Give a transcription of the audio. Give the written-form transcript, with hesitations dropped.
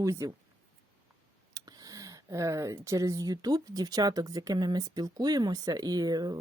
Друзів через YouTube, дівчаток, з якими ми спілкуємося, і